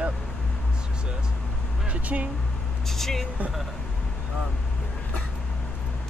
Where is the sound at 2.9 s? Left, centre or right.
Centre.